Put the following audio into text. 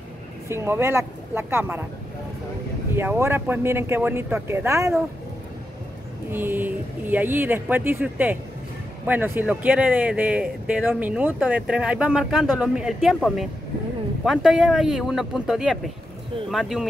Sin mover la cámara. Y ahora pues miren qué bonito ha quedado. Y allí después dice usted, bueno, si lo quiere de 2 minutos, de 3, ahí va marcando el tiempo, miren. ¿Cuánto lleva allí? 1.10, ¿ve? Sí. Más de un